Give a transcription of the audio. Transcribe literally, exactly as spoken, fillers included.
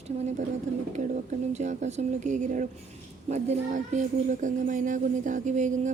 అనే పర్వతం ఎక్కాడు. అక్కడ్నుంచి ఆకాశంలోకి ఎగిరాడు. మధ్యలో ఆత్మీయపూర్వకంగా మైనాకుడిని తాకి వేగంగా.